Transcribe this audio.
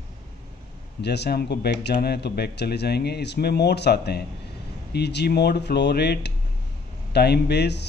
जैसे हमको बैक जाना है तो बैक चले जाएंगे। इसमें मोड्स आते हैं, easy mode, flow rate, time base।